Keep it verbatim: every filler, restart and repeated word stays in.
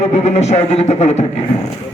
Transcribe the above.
বিভিন্ন সহযোগিতা করে থাকি।